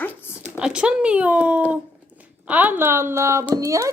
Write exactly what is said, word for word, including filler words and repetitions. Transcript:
Açılmıyor. Allah Allah, bu niye?